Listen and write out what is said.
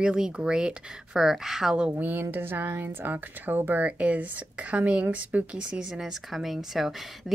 Really great for Halloween designs. October is coming, spooky season is coming, so